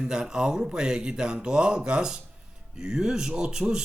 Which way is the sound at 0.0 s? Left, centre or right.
Centre.